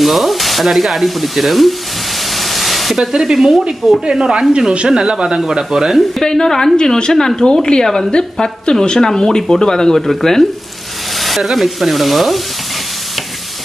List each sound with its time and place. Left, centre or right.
0.0 s frying: centre
3.0 s speech: centre
3.8 s speech: centre
4.2 s speech: right
6.2 s a woman's voice: centre
11.1 s sizzle: centre